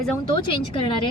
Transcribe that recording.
जाऊन तो चेंज करणार आहे.